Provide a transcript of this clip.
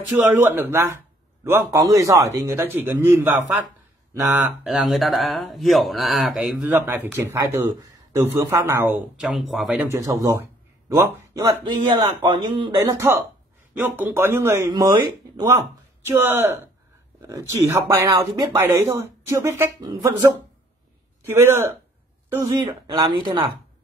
Chưa luận được ra, đúng không? Có người giỏi thì người ta chỉ cần nhìn vào phát là người ta đã hiểu là cái dập này phải triển khai từ phương pháp nào trong khóa váy đầm chuyên sâu rồi, đúng không? Nhưng mà tuy nhiên là có những đấy là thợ, nhưng mà cũng có những người mới, đúng không? Chưa chỉ học bài nào thì biết bài đấy thôi, chưa biết cách vận dụng. Thì bây giờ tư duy làm như thế nào?